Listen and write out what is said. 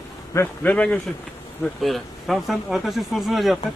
Ver, ver ben görüşeyim. Ver. Buyurun. Tamam sen arkadaşın sorusuna cevap ver.